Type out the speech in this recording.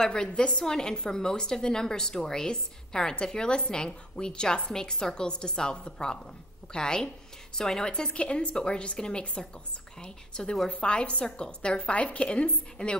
However, this one and for most of the number stories, parents, if you're listening, we just make circles to solve the problem, okay? So I know it says kittens, but we're just gonna make circles, okay? So there were 5 circles. There were 5 kittens, and they